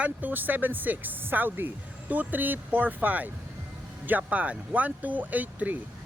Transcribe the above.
1276, Saudi 2345, Japan 1283.